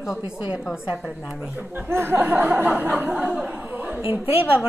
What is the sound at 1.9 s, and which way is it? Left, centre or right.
Chuckle, right.